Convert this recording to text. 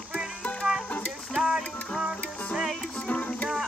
Pretty girls and starting conversations.